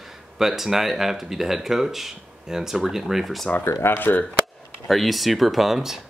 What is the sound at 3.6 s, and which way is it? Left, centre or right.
Speech, left.